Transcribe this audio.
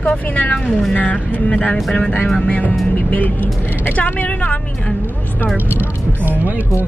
Coffee na lang muna. Madami pa naman tayo mamayang bibilhin. At saka meron na kaming ano, Starbucks. Oo nga, ikaw.